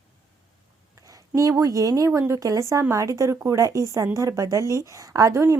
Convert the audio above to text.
ನೀವು ಏನೇ ಒಂದು ಕೆಲಸ ಮಾಡಿದರೂ ಕೂಡ ಈ ಸಂದರ್ಭದಲ್ಲಿ ಅದು ನಿಮ್ಮ.